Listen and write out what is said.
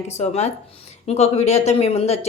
You so much. ఇంకొక వీడియోతో మీ ముందు వచ్చే.